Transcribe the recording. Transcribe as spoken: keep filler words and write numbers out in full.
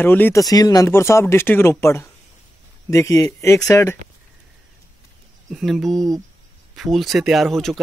रोली तहसील आनंदपुर साहब, डिस्ट्रिक्ट रोपड़। देखिए एक साइड नींबू फूल से तैयार हो चुका।